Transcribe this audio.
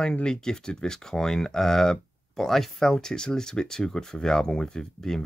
Kindly gifted this coin, but I felt it's a little bit too good for the album with it being